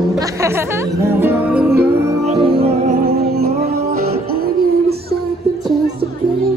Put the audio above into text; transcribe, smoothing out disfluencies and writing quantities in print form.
I give a second chance to.